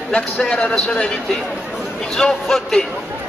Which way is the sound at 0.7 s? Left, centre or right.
Centre.